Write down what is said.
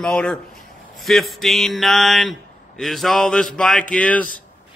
Motor. 15.9 is all this bike is.